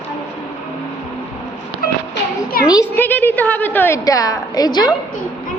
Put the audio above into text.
নিচ থেকে দিতে হবে তো এটা, এই যে।